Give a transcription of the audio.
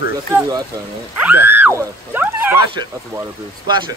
That's the new iPhone, right? No. Yeah. Splash it. That's a waterproof. Splash it.